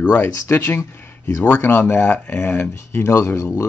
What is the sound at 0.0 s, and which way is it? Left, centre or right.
Speech, left.